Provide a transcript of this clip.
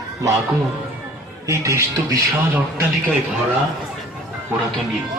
মাগো, এই দেশ তো বিশাল অট্টালিকায় ভরা, ওরা তো।